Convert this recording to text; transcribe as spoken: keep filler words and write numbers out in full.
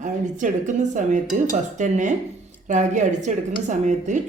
അടിച്ചെടുക്കുന്ന സമയത്ത് ഫസ്റ്റ് തന്നെ റാഗി അടിച്ചെടുക്കുന്ന സമയത്ത്.